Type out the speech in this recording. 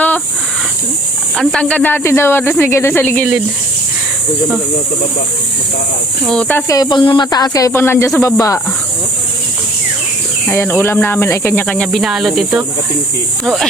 Oh, ang tangkad natin daw, tapos nagkita sa ligilid. Kung kami lang sa baba, mataas. Oh, taas kayo pang mataas, kayo pang nandiyan sa baba. Ayan, ulam namin ay kanya-kanya binalot ito. Nakatingki. Oh.